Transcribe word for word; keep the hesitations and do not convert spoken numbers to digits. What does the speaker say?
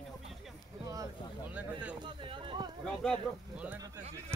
Wolnego też. Bro, bro, bro. Wolnego też.